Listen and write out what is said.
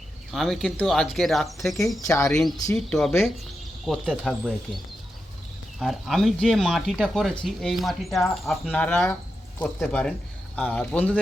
আমি কিন্তু আজকে রাত থেকেই 4 ইঞ্চি টবে করতে থাকবো একে। আর আমি যে মাটিটা করেছি এই মাটিটা আপনারা করতে পারেন। আর বন্ধুদের।